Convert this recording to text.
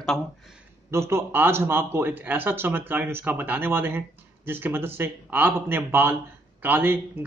हूँ। दोस्तों, आज हम आपको एक ऐसा चमत्कारी नुस्खा बताने वाले हैं जिसकी मदद से आप अपने बाल काले,